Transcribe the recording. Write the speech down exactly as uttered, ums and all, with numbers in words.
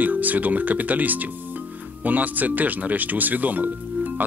Свідомих капіталістів. У нас це теж нарешті усвідомили. А